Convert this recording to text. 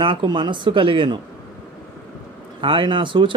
నాకు మనస్సు కలిగెను. ఆయన.